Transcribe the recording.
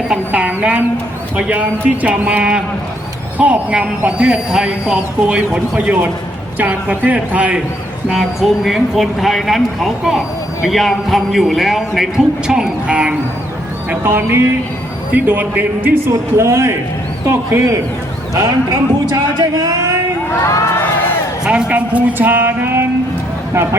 ต่างๆนั้นพยายามที่จะมา ครอบงำประเทศไทยกอบโกยผลประโยชน์จากประเทศไทยนาคมเหงคนไทยนั้นเขาก็พยายามทำอยู่แล้วในทุกช่องทาง แต่ตอนนี้ที่โดดเด่นที่สุดเลย ก็คือทางกัมพูชาใช่ไหม ทางกัมพูชานั้นนะ